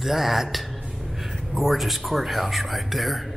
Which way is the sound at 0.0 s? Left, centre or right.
Centre.